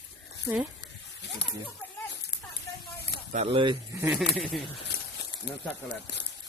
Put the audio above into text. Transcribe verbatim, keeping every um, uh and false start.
นี่ ตัดเลย นั่นช็อกโกแลต.